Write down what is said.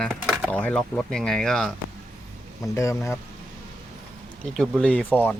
นะต่อให้ล็อกรถยังไงก็ เหมือนเดิมนะครับ ที่จุดบุหรี่ฟอร์ด